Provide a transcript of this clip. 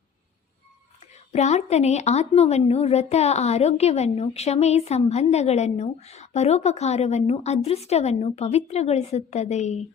ಪ್ರಾರ್ಥನೆ ಆತ್ಮವನ್ನು, ವ್ರತ ಆರೋಗ್ಯವನ್ನು, ಕ್ಷಮೆ ಸಂಬಂಧಗಳನ್ನು, ಪರೋಪಕಾರವನ್ನು, ಅದೃಷ್ಟವನ್ನು ಪವಿತ್ರಗೊಳಿಸುತ್ತದೆ.